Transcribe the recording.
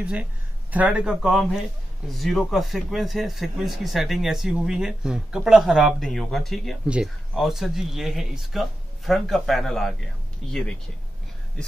है, थ्रेड का काम है, जीरो का सीक्वेंस है, सीक्वेंस की सेटिंग ऐसी हुई है, कपड़ा खराब नहीं होगा, ठीक है जी। और सर जी ये है इसका फ्रंट का पैनल आ गया, ये देखिए।